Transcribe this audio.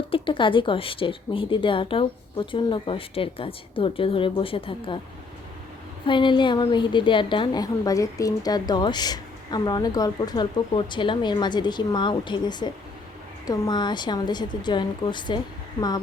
প্রত্যেকটা কাজই কষ্টের, মেহেদি দেওয়াটাও প্রচণ্ড কষ্টের কাজ, ধৈর্য ধরে বসে থাকা। ফাইনালি আমার মেহেদি দেওয়ার ডান। এখন বাজে 3:10। আমরা অনেক গল্প সল্প করছিলাম, এর মাঝে দেখি মা উঠে গেছে। তো মা এসে আমাদের সাথে জয়েন করছে। মা।